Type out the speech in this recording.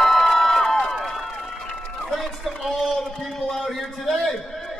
Thanks to all the people out here today.